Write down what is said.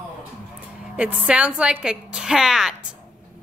It sounds like a cat.